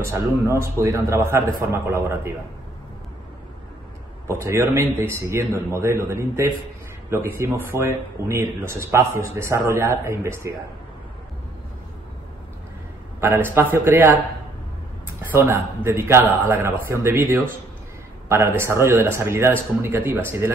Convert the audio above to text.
Los alumnos pudieran trabajar de forma colaborativa. Posteriormente, y siguiendo el modelo del INTEF, lo que hicimos fue unir los espacios desarrollar e investigar. Para el espacio crear, zona dedicada a la grabación de vídeos, para el desarrollo de las habilidades comunicativas y de la